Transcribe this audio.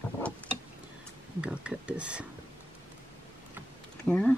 I think I'll cut this here.